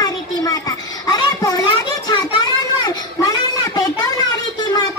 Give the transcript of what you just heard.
ती माता. अरे पोलादी छाताडांवर मनाला पेटवणारी ती माता.